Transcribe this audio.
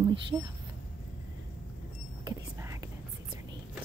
Chef. Look at these magnets. These are neat.